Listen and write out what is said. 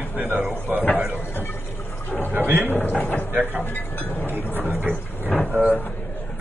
In Europa. Hallo. Wer will, der kann. Gegenfrage.